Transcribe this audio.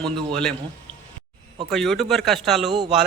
ముందుకు పోలేము. ఒక యూట్యూబర్ కష్టాలు వాళ్ళ.